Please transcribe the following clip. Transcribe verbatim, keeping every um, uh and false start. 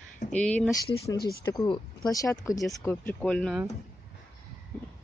И нашли, смотрите, такую площадку детскую прикольную.